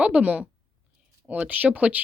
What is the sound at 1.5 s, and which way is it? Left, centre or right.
Speech, right.